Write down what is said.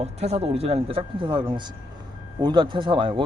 테사도 오리지널인데 짝퉁 테사 그런 거 오리지널 테사 말고.